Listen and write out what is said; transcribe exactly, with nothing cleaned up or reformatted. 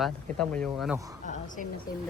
Kita mo yung ano. Oo, same na same.